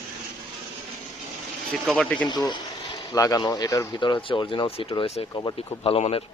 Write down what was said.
Seat কভারটি কিন্তু লাগানো, এটার ভিতরে হচ্ছে অরিজিনাল সিট রয়েছে। কভারটি খুব ভালো মানের।